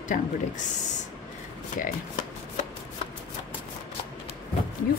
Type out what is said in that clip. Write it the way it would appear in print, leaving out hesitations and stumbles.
Time predicts. Okay. You